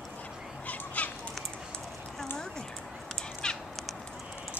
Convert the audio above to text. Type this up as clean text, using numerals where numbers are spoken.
Hello there.